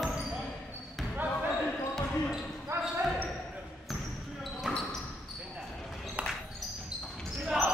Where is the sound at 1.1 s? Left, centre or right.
Right.